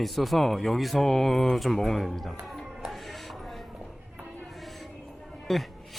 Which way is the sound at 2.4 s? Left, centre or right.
Centre.